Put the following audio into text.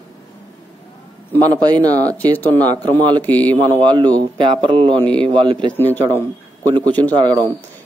మన పైన చేస్తున్న అక్రమాలకి మన వాళ్ళు పేపర్లలోని వాళ్ళు ప్రశ్నించడం, కొన్ని క్వశ్చన్స్ అడగడం.